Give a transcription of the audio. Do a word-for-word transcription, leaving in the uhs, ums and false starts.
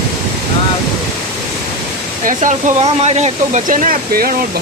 हाँ। ऐसा खूब आम आए रहे तो बचे ना पेड़ और।